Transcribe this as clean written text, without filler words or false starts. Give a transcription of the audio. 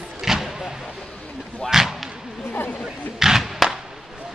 Wow.